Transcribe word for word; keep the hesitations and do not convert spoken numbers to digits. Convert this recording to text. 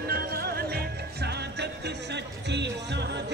वाले साधक सच्ची।